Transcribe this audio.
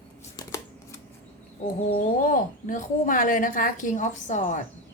โอ้โห เนื้อคู่มาเลยนะคะ King of Swords.